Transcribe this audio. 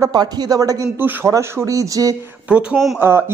পাঠিয়ে দেওয়াটা কিন্তু সরাসরি যে প্রথম।